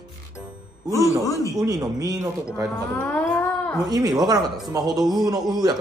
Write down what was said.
ウニの身のとこ書いたんかと思う。もう意味わからなかった。スマホとウのウや。